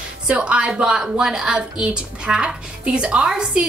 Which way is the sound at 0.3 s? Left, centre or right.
Right.